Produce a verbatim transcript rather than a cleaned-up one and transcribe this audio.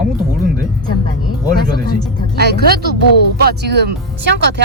아무것도 모르는데? 뭐 알려줘야 전방에 과속 되지? 방지턱이 아니, 그래도 뭐 오빠 지금 치안과 대학.